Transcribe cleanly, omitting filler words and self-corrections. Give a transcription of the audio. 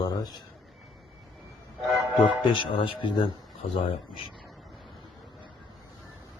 Araç. 4-5 araç birden kaza yapmış.